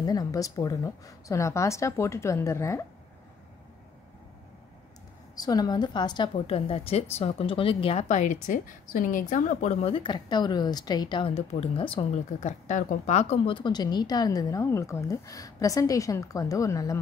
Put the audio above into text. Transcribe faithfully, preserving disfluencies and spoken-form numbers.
வந்து நம்பர்ஸ் போடணும். ஸோ நான் ஃபாஸ்ட்டாக போட்டுட்டு வந்துடுறேன். ஸோ நம்ம வந்து ஃபாஸ்ட்டாக போட்டு வந்தாச்சு. ஸோ கொஞ்சம் கொஞ்சம் கேப் ஆகிடுச்சு. ஸோ நீங்கள் எக்ஸாமில் போடும்போது கரெக்டாக ஒரு ஸ்ட்ரைட்டாக வந்து போடுங்க. ஸோ உங்களுக்கு கரெக்டாக இருக்கும். பார்க்கும்போது கொஞ்சம் நீட்டாக இருந்ததுன்னா உங்களுக்கு வந்து ப்ரெசன்டேஷனுக்கு வந்து ஒரு நல்ல